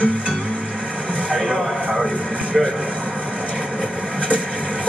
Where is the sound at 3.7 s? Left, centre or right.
Right.